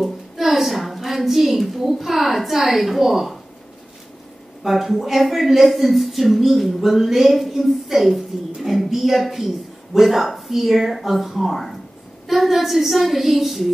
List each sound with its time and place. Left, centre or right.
0.0 s a woman's voice: centre
4.6 s a woman's voice: centre